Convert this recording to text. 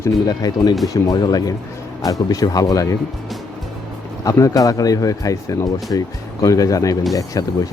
মিলে খাইতে অনেক বেশি মজা লাগে আর খুব বেশি ভালো লাগে। আপনারা কারা কারা এইভাবে খাইছেন অবশ্যই কমেন্টে জানাইবেন যে একসাথে বসে।